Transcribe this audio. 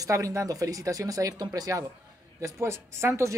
Está brindando. Felicitaciones a Ayrton Preciado. Después, Santos.